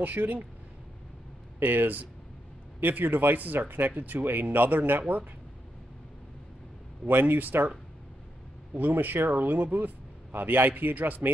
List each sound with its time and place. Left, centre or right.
0.0 s a man's voice: right
1.6 s a man's voice: right
7.1 s a man's voice: right
8.9 s a man's voice: right